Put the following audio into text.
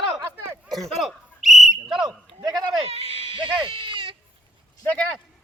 চলো চলো, দেখে যাবে, দেখে দেখে।